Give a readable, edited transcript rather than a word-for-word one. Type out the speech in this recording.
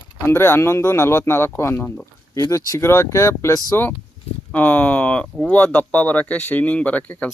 ಅಂದರೆ 11 44 11. ಇದು ಚಿಗುರೋಕೆ ಪ್ಲಸ್ಸು ಹೂವು ದಪ್ಪ ಬರೋಕ್ಕೆ, ಶೈನಿಂಗ್ ಬರೋಕ್ಕೆ ಕೆಲಸ.